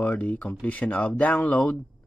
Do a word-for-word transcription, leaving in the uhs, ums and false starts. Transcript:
For the completion of download.